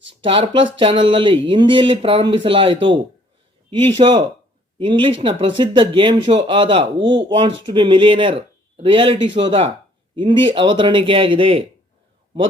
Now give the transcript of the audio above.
Star plus ಚಾನೆಲ್ನಲ್ಲಿ ಹಿಂದಿಯಲ್ಲಿ ಪ್ರಾರಂಭಿಸಲಾಯಿತು. ಈ ಶೋ ಇಂಗ್ಲಿಷ್ನ ಪ್ರಸಿದ್ಧ ಗೇಮ್ ಶೋ ಆದ Who Wants to Be Millionaire reality ಶೋದ Hindi ಅವತರಣಿಕೆಯಾಗಿದೆ.